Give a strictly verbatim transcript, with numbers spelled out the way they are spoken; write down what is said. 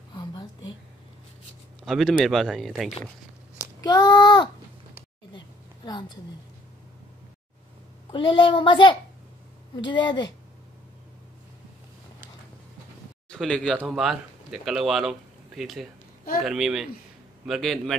हाँ बस दे। अभी तो मेरे पास आई है, thank you. क्या आराम से दे दे। खुले ले मम्मा से, मुझे दे दे। इसको लेके जाता हूँ बाहर, धक्का लगवा रहा हूँ फिर से गर्मी में, बल्कि मैं।